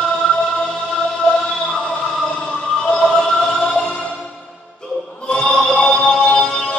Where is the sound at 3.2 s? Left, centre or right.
Centre.